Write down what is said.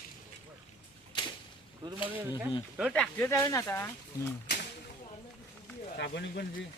तो टाकते जावे ना आता. साबण बिबण.